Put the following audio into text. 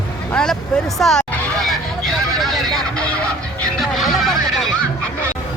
அதனால் பெருசாக.